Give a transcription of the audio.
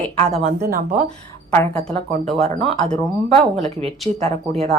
அதை வந்து நம்ம பழக்கத்தில் கொண்டு வரணும். அது ரொம்ப உங்களுக்கு வெற்றி தரக்கூடியதாக.